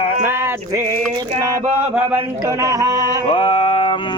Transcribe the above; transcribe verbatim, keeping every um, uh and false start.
మాధ్వీర్నభో భవంతు నః. ఓం.